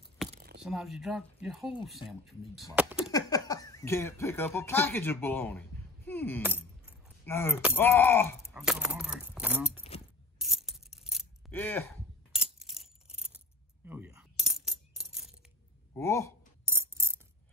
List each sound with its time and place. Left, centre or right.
0.3 s a sound: right
0.6 s speech: centre
2.7 s a sound: centre
3.1 s speech: centre
7.7 s groan: centre
10.4 s coin: centre
15.9 s speech: centre
16.6 s mechanisms: centre